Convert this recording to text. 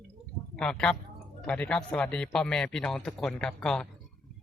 ครับ สวัสดีครับ สวัสดีพ่อแม่พี่น้องทุกคนครับก็